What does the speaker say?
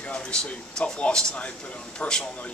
Obviously, tough loss tonight, but on a personal note,